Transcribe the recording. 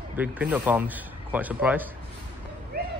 Big Pindo palms, quite surprised.